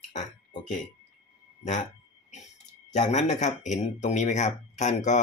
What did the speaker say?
อ่ะโอเค นะ จากนั้นนะครับเห็นตรงนี้ไหมครับ ท่านก็